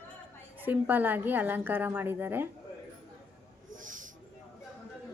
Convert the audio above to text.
Simple ಆಗಿ ಅಲಂಕಾರ ಮಾಡಿದ್ದಾರೆ.